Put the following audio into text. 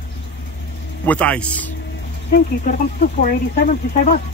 With ice. Thank you. Total comes to $4.87. Please drive up.